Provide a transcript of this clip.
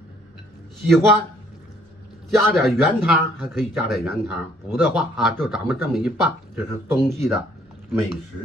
喜欢加点原汤还可以加点原汤，不的话啊，就咱们这么一拌，就是冬季的美食。